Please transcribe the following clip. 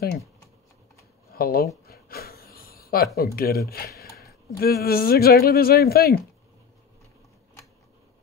Thing. Hello? I don't get it. This is exactly the same thing.